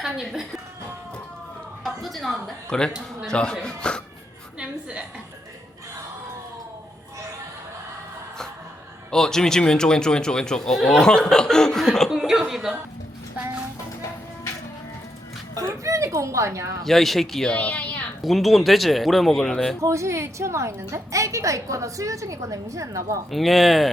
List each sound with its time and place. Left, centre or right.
0.0 s a woman's voice: centre
1.8 s speech: centre
2.6 s a man's voice: centre
4.6 s a woman's voice: right
9.0 s a man's voice: centre
12.1 s chuckle: centre
15.5 s a sound: right
16.8 s speech: centre
17.5 s a sound: left
18.2 s speech: centre
19.8 s a woman's voice: right
23.3 s speech: centre